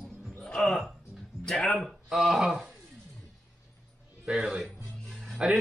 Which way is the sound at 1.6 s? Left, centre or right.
Centre.